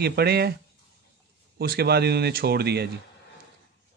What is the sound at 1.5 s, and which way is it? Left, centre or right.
A man's voice, right.